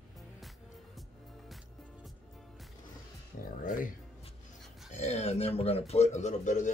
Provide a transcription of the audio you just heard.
Alrighty. And then we're going to put a little bit of